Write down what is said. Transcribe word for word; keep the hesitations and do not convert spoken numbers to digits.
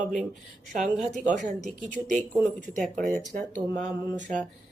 Problem, সাংঘাতিক অশান্তি, কিছুতেই কোনো কিছু ত্যাগ করা যাচ্ছে না। তো মা মনসা।